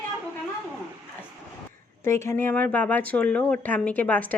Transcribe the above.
তো এখানে আমার বাবা চললো ওর ঠাম্মিকে বাস।